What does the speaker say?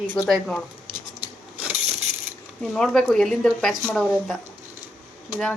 ಈಗ ಗೊತ್ತಾಯ್ತು ನೋಡು. ನೀನು ನೋಡಬೇಕು ಎಲ್ಲಿಂದ ಪ್ಯಾಚ್ ಮಾಡವ್ರೆ ಅಂತ. ನಿಧಾನ.